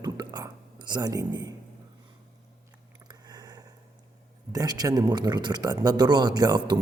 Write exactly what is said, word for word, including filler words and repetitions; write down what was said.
Тут А, за лінією. Де ще не можна розвертати? На дорогах для автомобілів.